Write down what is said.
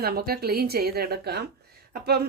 നമുക്ക് ക്ലീൻ ചെയ്തെടുക്കാം. അപ്പം.